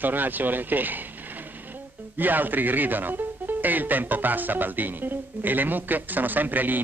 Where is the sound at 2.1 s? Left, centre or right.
Right.